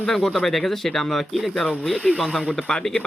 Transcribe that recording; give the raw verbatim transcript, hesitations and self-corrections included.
করতে পারে দেখা যাচ্ছে সেটা আমরা কি দেখতে পারবো, কি কনফার্ম করতে পারবে কি।